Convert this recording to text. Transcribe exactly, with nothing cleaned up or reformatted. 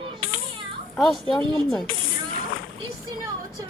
Ah, yandım ben. Üstüne otur.